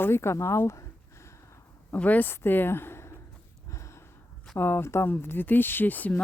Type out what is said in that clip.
Канал вести там в 2017.